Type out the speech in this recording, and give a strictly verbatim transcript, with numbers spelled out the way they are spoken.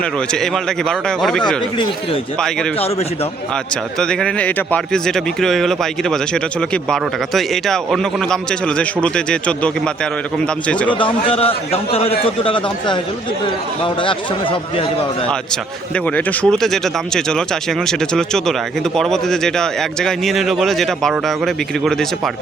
রয়েছে এই মালটা কি বারো টাকা করে বিক্রি হলো? বিক্রি বিক্রি হয়েছে। পাইকারি। আরো বেশি দাম। আচ্ছা, তো দেখে নিন এটা পার পিস যেটা বিক্রি হয়ে গেলো পাইকারি বাজার, সেটা ছিল কি বারো টাকা। তো এটা অন্য কোনো দাম চেয়েছিল যে শুরুতে যে চোদ্দো কিংবা তেরো এরকম দাম চেয়েছিল? দাম চারা দাম চারা হয়েছে চোদ্দ টাকা দাম চাওয়া হয়েছিল, কিন্তু বারো টাকা একসঙ্গে সব দিয়ে হয়েছে বারো টাকা। আচ্ছা, দেখুন এটা শুরুতে যেটা দাম চেয়েছিল চাষি আঙ্কেল সেটা ছিল চোদ্দো টাকা, কিন্তু পরবর্তীতে যেটা এক জায়গায় নিয়ে নিল বলে যেটা বারো টাকা করে বিক্রি করে দিয়েছে পার।